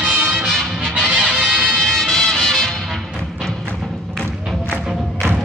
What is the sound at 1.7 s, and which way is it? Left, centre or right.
Music, centre.